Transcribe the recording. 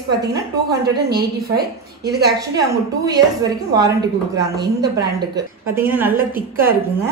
பார்த்தீங்கன்னா 285. இதுக்கு ஆக்சுவலி அவங்க 2 இயர்ஸ் வரைக்கும் வாரண்டி கொடுக்குறாங்க இந்த பிராண்டுக்கு. பார்த்தீங்கன்னா நல்லா திக்காக இருக்குங்க.